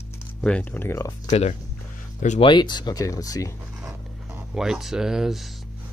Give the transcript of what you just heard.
Okay, don't take it off. Okay, there. There's white. Okay, let's see. White says.